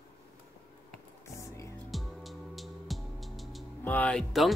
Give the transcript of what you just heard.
Let's see. My Dunk